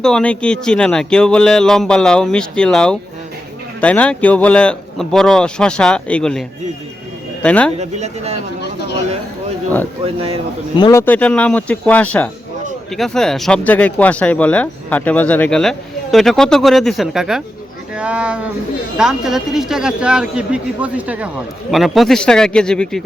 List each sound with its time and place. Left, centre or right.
0.0 s speech: centre
7.4 s speech: centre
7.8 s speech: right
10.0 s speech: right
10.8 s speech: centre